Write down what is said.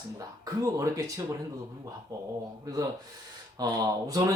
그 어렵게 취업을 했는데도 불구하고. 그래서 우선은.